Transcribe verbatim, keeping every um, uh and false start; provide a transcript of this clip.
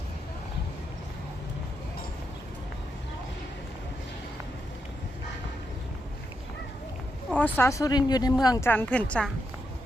โอ้สาวสุรินทร์อยู่ในเมืองจันทร์เพื่อนจ้า